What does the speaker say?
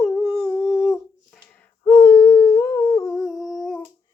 Ooh.